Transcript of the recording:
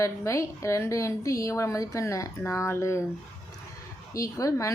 By ரெண்டு into ஏவோட மதிப்பு என்ன? நாலு. ஈக்குவல்.